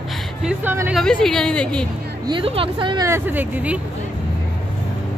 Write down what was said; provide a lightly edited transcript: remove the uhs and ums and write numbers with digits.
इस तरह मैंने कभी सीढ़ियाँ नहीं देखी। ये तो पाकिस्तान में मैंने ऐसे देखती थी।